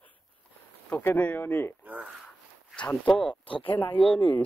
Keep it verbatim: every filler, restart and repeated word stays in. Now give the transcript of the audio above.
溶けねえように、ちゃんと溶けないように。